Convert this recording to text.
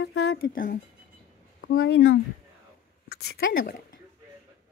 かって言ったの。ここがいいの。近いな、これ。